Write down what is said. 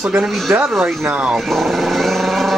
Gonna be dead right now.